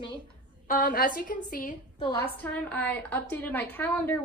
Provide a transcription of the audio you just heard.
Me. As you can see, the last time I updated my calendar